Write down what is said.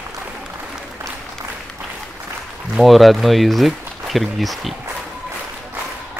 Мой родной язык киргизский.